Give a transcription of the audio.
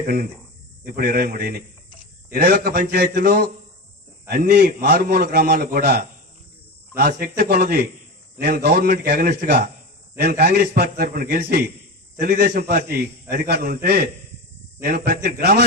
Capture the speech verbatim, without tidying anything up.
ఉంది. ఇప్పుడు ఇరవై మూడు అయినాయి. ఇరవై ఒక్క పంచాయతీలు అన్ని మారుమూల గ్రామాలు కూడా నా శక్తి కొలది నేను గవర్నమెంట్కి అగనిస్ట్గా నేను కాంగ్రెస్ పార్టీ తరఫున గెలిచి తెలుగుదేశం పార్టీ అధికారంలో ఉంటే నేను ప్రతి గ్రామానికి.